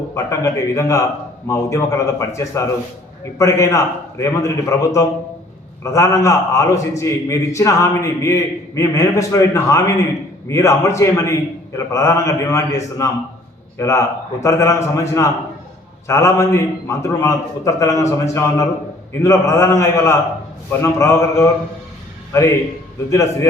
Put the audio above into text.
పట్టం కట్టే విధంగా మా ఉద్యమకారులతో పనిచేస్తారు. ఇప్పటికైనా రేవంత్ రెడ్డి ప్రభుత్వం ప్రధానంగా ఆలోచించి మీరు ఇచ్చిన హామీని, మీ మేనిఫెస్టోలో పెట్టిన హామీని మీరు అమలు చేయమని ఇలా ప్రధానంగా డిమాండ్ చేస్తున్నాం. ఇలా ఉత్తర తెలంగాణకు సంబంధించిన చాలామంది మంత్రులు మన ఉత్తర తెలంగాణకు సంబంధించిన ఉన్నారు. ఇందులో ప్రధానంగా ఇవాళ పొన్నం ప్రభాకర్ గౌడ్, మరి దుద్దిళ్ళ శ్రీ.